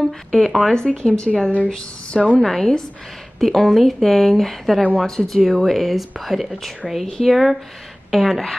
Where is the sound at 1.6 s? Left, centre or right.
Centre.